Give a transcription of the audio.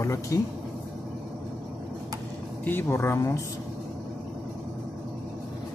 Aquí y borramos.